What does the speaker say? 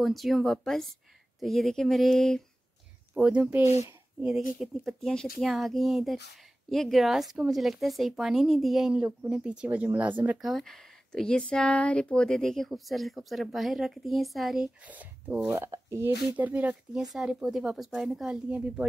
पहुँची हूँ वापस। तो ये देखिए मेरे पौधों पे, ये देखिए कितनी पत्तियाँ शत्तियाँ आ गई हैं इधर। ये ग्रास को मुझे लगता है सही पानी नहीं दिया इन लोगों ने, पीछे वो जो मुलाजिम रखा हुआ है। तो ये सारे पौधे देखिए खूबसूरत खूबसूरत बाहर रख दिए हैं सारे। तो ये भी इधर भी रख दिए हैं सारे पौधे, वापस बाहर निकाल दिए हैं अभी।